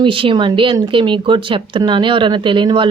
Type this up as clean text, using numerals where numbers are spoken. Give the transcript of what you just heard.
విషయం అండి. అందుకే మీకు కూడా చెప్తున్నాను, ఎవరైనా తెలియని వాళ్ళు.